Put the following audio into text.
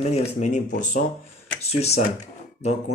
88% sur 5. Donc.